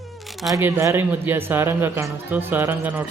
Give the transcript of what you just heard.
ಹಾಗೆ ದಾರಿ ಮಧ್ಯ ಸಾರಂಗ ಕಾಣಿಸ್ತು. ಸಾರಂಗ.